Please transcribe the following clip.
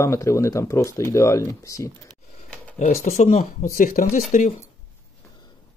Параметри вони там просто ідеальні всі. Стосовно цих транзисторів,